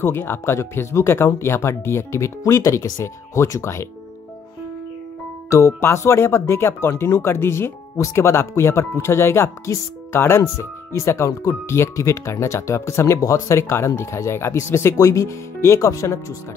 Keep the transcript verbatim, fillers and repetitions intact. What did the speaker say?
देखोगे आपका जो फेसबुक अकाउंट यहाँ पर डीएक्टिवेट पूरी तरीके से हो चुका है। तो पासवर्ड यहाँ पर देके आप कंटिन्यू कर दीजिए। उसके बाद आपको यहाँ पर पूछा जाएगा आप किस कारण से इस अकाउंट को डीएक्टिवेट करना चाहते हो। आपके सामने बहुत सारे कारण दिखाया जाएगा, आप इसमें से कोई भी एक ऑप्शन आप चूज कर।